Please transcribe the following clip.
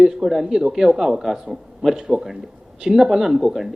చేసుకోవడానికి ఇది ఒకే ఒక అవకాశం, మర్చిపోకండి. చిన్న పని అనుకోకండి.